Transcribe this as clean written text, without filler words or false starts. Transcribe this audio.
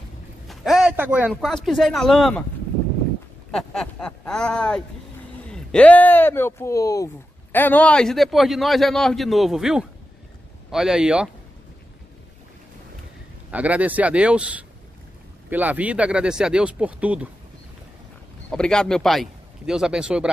Eita, Goiano, quase pisei na lama. Ei, meu povo. É nóis, e depois de nós é nós de novo, viu? Olha aí, ó. Agradecer a Deus pela vida, agradecer a Deus por tudo. Obrigado, meu pai. Que Deus abençoe o Brasil.